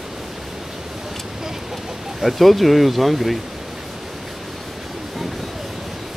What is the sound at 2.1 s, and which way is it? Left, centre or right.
Speech, centre.